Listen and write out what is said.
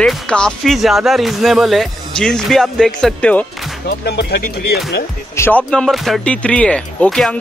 Rate काफी ज्यादा reasonable है। जीन्स भी आप देख सकते हो। शॉप नंबर 33 है अपना। शॉप नंबर 33 है। ओके।